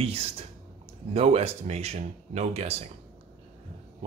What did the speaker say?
Least. No estimation, no guessing.